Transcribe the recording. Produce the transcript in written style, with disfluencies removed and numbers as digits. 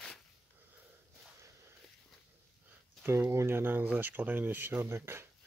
Tu Unia nam zaś kolejny środek.